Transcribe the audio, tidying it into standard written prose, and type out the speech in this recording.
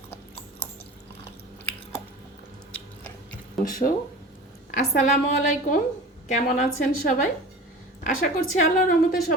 মাংস। আসসালামু আলাইকুম, কেমন আছেন সবাই? আশা করছি আল্লাহর রহমতে।